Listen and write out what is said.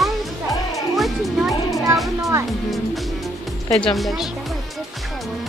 Очень-очень давно. Пойдем дальше.